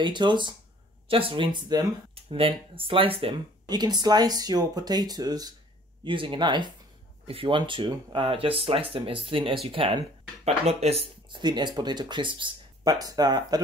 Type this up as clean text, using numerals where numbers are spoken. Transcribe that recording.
Potatoes, just rinse them and then slice them. You can slice your potatoes using a knife if you want to. Just slice them as thin as you can, but not as thin as potato crisps. But that